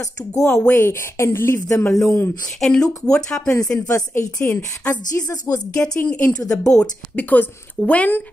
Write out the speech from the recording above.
To go away and leave them alone. And look what happens in verse 18. As Jesus was getting into the boat, because when